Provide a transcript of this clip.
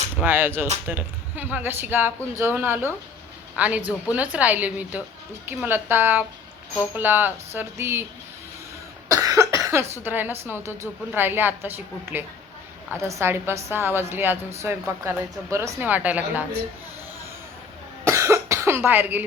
वाया जाऊस तर. मग अशी गावाकून जाऊन आलो आणि झोपूनच राहिले मी तर. इतकी मला ताप, खोकला, सर्दी सुधारायलाच नव्हतं. झोपून राहिले, आताशी कुठले. आता 5:30-6 वाजले, अजून स्वयंपाक करायचं. बरंच नाही वाटायला लागलं आज. बाहेर गेली.